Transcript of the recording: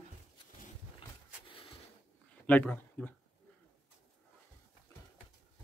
Light पकड़।